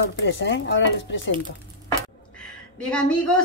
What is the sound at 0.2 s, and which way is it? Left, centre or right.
Speech, left.